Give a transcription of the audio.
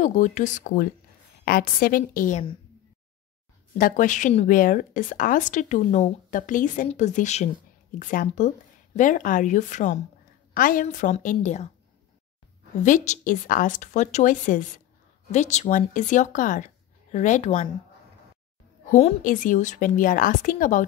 Go to school? At 7 a.m. The question where is asked to know the place and position. Example, where are you from? I am from India. Which is asked for choices. Which one is your car? Red one. Whom is used when we are asking about